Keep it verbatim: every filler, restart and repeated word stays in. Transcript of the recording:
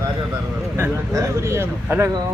അല്ല.